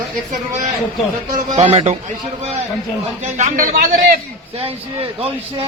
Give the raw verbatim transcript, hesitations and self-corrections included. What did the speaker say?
एकसष्ट रुपये, सत्तर रुपये, टोमॅटो. ऐंशी रुपये, पंच्याऐंशी, शहाऐंशी, दोनशे.